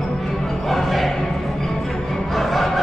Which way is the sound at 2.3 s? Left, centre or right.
Centre.